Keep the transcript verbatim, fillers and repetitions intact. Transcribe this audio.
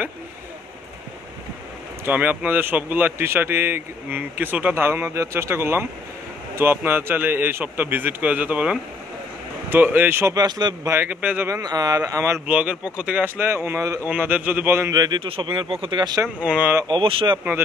তো আমি আপনাদের সবগুলা টি শার্টই কিছুটা ধারণা দেওয়ার চেষ্টা করলাম। তো আপনারা চাইলে এই শপটা ভিজিট করে যেতে পারেন। তো এই শপে আসলে ভাইয়াকে পেয়ে যাবেন। আর আমার ব্লগের পক্ষ থেকে আসলে ওনার ওনাদের যদি বলেন রেডি টু শপিংয়ের পক্ষ থেকে আসছেন, ওনারা অবশ্যই আপনাদের।